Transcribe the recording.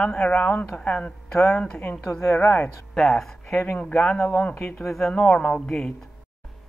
Around and turned into the right path, having gone along it with a normal gait.